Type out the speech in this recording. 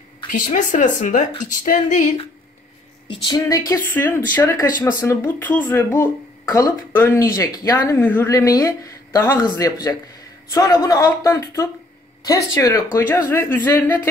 Pişme sırasında içten değil, içindeki suyun dışarı kaçmasını bu tuz ve bu kalıp önleyecek. Yani mühürlemeyi daha hızlı yapacak. Sonra bunu alttan tutup ters çevirerek koyacağız ve üzerine